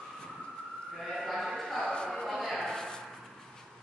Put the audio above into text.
Good. Watch your toe. Don't fall down.